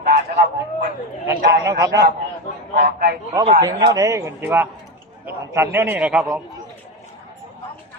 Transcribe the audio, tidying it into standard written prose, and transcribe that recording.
สั้นๆ เนาะครับเนาะ ขอไปถึงแนวใดกันสิว่า สั้นๆ แนวนี้แหละครับผม